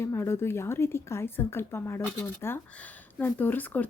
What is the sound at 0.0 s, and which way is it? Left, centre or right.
A woman's voice, left.